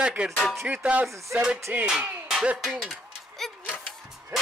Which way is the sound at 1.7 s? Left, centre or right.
Right.